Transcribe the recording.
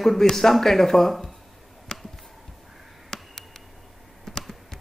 Could be some kind of a